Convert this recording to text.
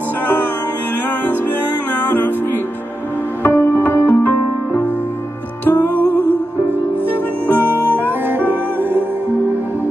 Time it has been out of reach. I don't even know why.